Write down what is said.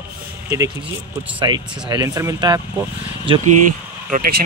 ये देख लीजिए, कुछ साइड से साइलेंसर मिलता है आपको, जो कि प्रोटेक्शन।